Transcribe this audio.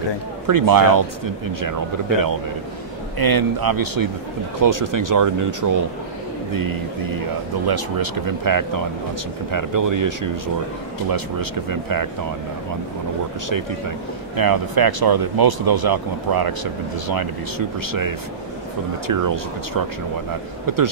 Pretty mild in general, but a bit elevated. And obviously, the closer things are to neutral, the less risk of impact on some compatibility issues, or the less risk of impact on a worker safety thing. Now, the facts are that most of those alkaline products have been designed to be super safe for the materials of construction and whatnot, but there's